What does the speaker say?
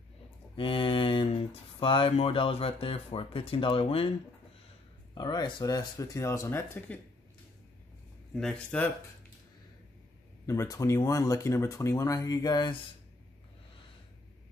And $5 more right there for a $15 win. All right, so that's $15 on that ticket. Next up, number 21, lucky number 21 right here, you guys.